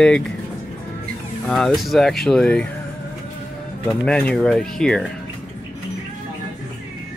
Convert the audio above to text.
This is actually the menu right here.